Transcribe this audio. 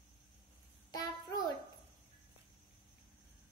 Star fruit.